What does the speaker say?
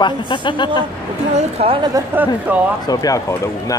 白痴吗？我刚才是卡在那个口啊。售票口的无奈。